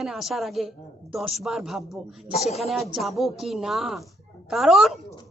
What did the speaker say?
আসার আগে 10 বার ভাববো যে সেখানে আর যাব কি না, কারণ।